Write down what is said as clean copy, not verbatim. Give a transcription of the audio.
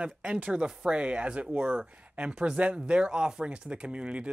Enter the fray, as it were, and present their offerings to the community.